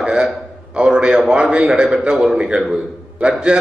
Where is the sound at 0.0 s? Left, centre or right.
Centre.